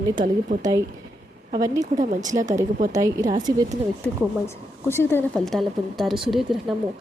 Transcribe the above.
తొలగిపోతాయి. అవన్నీ కూడా మంచిలా కరిగిపోతాయి. ఈ రాశి వేతున్న వ్యక్తికి మంచి కృషికి తగిన ఫలితాలను పొందుతారు. సూర్యగ్రహణము.